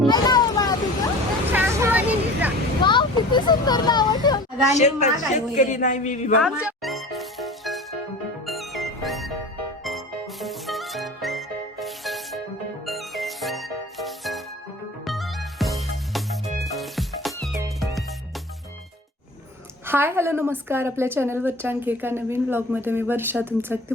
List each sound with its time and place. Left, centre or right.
0.1 s vehicle: centre
1.5 s a sound: centre
2.8 s speech: centre
6.4 s music: centre
10.4 s music: centre
19.9 s a woman's voice: centre